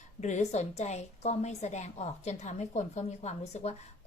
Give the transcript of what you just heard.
หรือสนใจก็ไม่แสดงออกจนทำให้คนเขามีความรู้สึกว่า